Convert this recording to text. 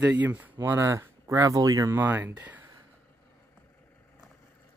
That you want to gravel your mind.